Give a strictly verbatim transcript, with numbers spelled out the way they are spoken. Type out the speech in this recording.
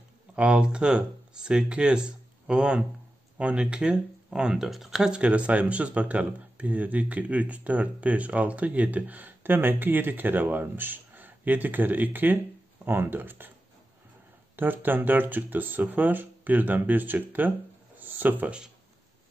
altı, sekiz, on, on iki, on dört. Kaç kere saymışız bakalım. bir, iki, üç, dört, beş, altı, yedi. Demek ki yedi kere varmış. yedi kere iki, on dört. dörtten dört çıktı sıfır. birden bir çıktı sıfır.